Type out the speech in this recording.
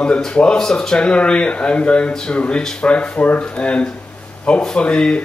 On the 12th of January, I'm going to reach Frankfurt and hopefully